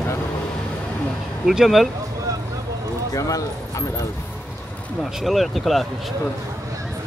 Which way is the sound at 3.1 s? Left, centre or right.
Left.